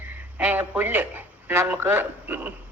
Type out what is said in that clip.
പുല്ല് നമുക്ക്.